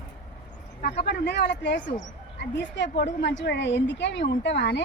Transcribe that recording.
పక్క పడి ఉన్నది వాళ్ళ ప్లేసు, అది తీసుకే పొడుగు మంచిగా. ఎందుకే మేము ఉంటామానే.